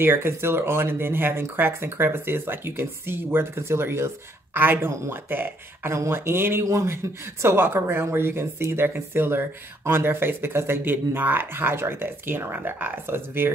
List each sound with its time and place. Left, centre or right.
0.0 s speech: right
6.6 s speech: right
7.4 s speech: right